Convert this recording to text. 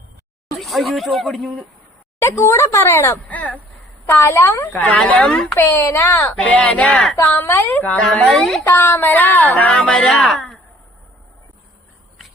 അയ്യോ, ചോക്കൊടിഞ്ഞു. കൂടെ പറയണം. കലം, കലം, പേന, പേന, കമൽ, കമൽ, താമര. താമര.